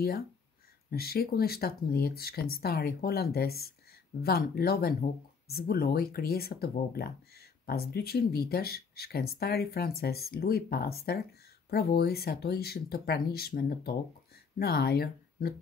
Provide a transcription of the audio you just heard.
Në shekullin 17, shkencëtari holandez Van Leeuwenhoek zbuloi krijesa të vogla. Pas 200 vitesh, shkencëtari francez Louis Pasteur provoi se ato ishin të pranishme në tokë, në ajër, në.